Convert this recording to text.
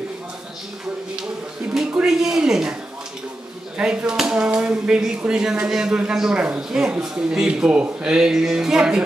I piccoli chi allena? Che hai detto i piccoli sono allenatori tanto bravi. Chi è questi? Pippo. Chi è Pippo?